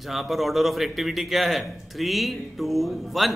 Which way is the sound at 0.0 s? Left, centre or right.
Centre.